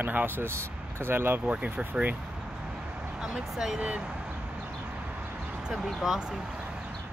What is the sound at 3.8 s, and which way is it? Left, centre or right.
Speech, centre.